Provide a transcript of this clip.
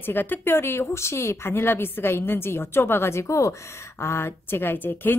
제가 특별히 혹시 바닐라 비스가 있는지 여쭤봐가지고 제가 이제 개인.